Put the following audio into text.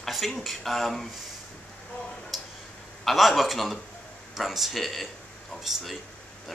I think I like working on the brands here, obviously. They're